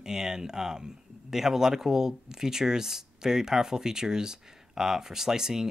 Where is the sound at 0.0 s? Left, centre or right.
Right.